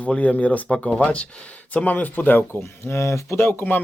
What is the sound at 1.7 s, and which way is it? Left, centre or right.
Speech, left.